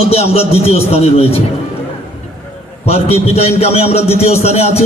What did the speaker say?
মধ্যে আমরা দ্বিতীয় স্থানে রয়েছি। পার ক্যাপিটা ইনকামে আমরা দ্বিতীয় স্থানে আছি।